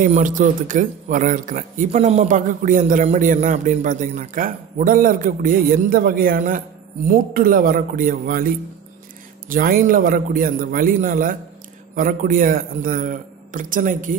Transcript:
மருத்துவத்துக்கு வர இருக்கிறேன். இப்போ நம்ம பார்க்கக்கூடிய அந்த ரெமெடி என்ன அப்படின்னு பார்த்தீங்கன்னாக்கா, உடலில் இருக்கக்கூடிய எந்த வகையான மூட்டில் வரக்கூடிய வலி, ஜாயினில் வரக்கூடிய அந்த வலினால் வரக்கூடிய அந்த பிரச்சனைக்கு.